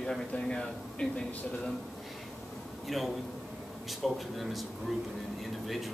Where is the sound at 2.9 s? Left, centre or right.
Centre.